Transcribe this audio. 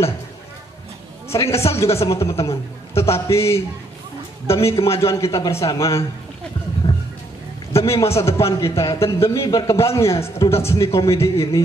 Lah, sering kesal juga sama teman-teman. Tetapi demi kemajuan kita bersama, demi masa depan kita, dan demi berkembangnya Rudat Seni Komedi ini.